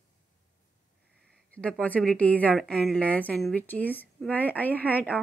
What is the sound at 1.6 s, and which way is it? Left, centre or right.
A woman's voice, centre.